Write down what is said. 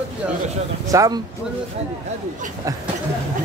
Sam?